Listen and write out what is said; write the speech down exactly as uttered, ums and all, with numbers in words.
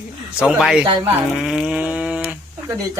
สองใบ ดีใจมาก อืม ก็ดีใจ